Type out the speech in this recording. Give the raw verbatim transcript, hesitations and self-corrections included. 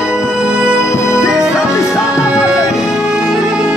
Quem sabe solta a voz aí.